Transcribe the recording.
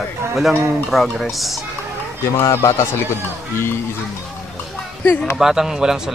Walang progress. Yung mga bata sa likod mo, i-zoom mo. Mga batang walang.